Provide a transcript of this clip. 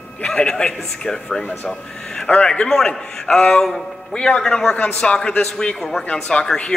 Yeah, I know, I just gotta frame myself. All right, good morning. We are gonna work on soccer this week. We're working on soccer here.